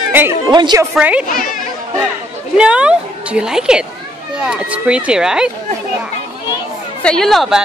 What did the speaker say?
Hey, weren't you afraid? No? Do you like it? Yeah. It's pretty, right? Yeah. So you love it.